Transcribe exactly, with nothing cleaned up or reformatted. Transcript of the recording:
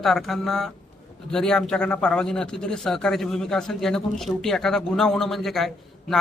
तारखांना जरी आमच्याकडनं परवानगी नसली तरी सहकार्याची भूमिका असेल, जेणेकरून शेवटी एखादा गुन्हा होणं म्हणजे काय.